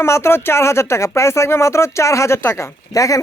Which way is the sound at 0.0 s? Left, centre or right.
Left.